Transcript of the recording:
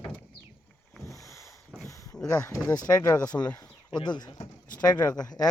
ಈಗ ಇದನ್ನ ಸ್ಟ್ರೈಟ್ ಹೇಳ್ಕ, ಸುಮ್ಮನೆ ಉದ್ದ ಸ್ಟ್ರೈಟ್ ಹೇಳ್ಕ.